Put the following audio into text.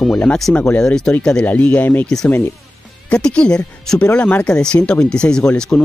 Como la máxima goleadora histórica de la Liga MX femenil. Katy Killer superó la marca de 126 goles con